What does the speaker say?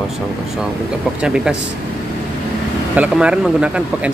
Untuk boxnya bebas. Kalau kemarin menggunakan box.